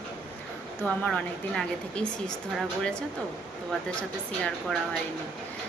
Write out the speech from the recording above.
তো আমার অনেক দিন আগে থেকেই সিস্ট ধরা পড়েছে, তো তোমাদের সাথে শেয়ার করা হয়নি।